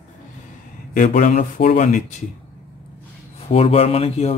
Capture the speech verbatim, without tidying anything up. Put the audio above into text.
এরপরে আমরা ফোর বার নিচ্ছি। ফোর বার মানে কি হবে?